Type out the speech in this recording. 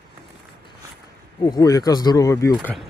Ого, яка здорова білка.